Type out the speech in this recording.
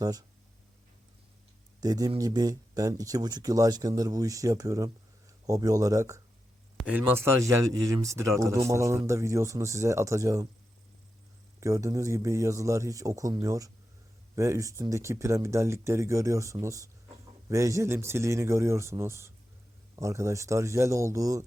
Dediğim gibi ben 2,5 yıl aşkındır bu işi yapıyorum hobi olarak. Elmaslar jelimsidir arkadaşlar. Bulduğum alanın da videosunu size atacağım. Gördüğünüz gibi yazılar hiç okunmuyor ve üstündeki piramidallikleri görüyorsunuz ve jelimsiliğini görüyorsunuz. Arkadaşlar, jel olduğu.